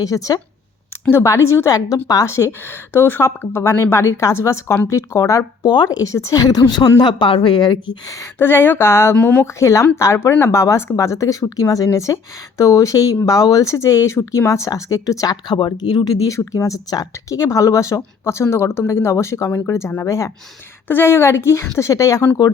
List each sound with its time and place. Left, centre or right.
0.0 s speech: left
1.1 s speech: left
5.6 s a woman's voice: left
6.0 s a woman's voice: left
8.2 s speech: left
9.1 s speech: left
9.6 s speech: left
15.5 s a woman's voice: left
16.2 s speech: left
20.8 s speech: left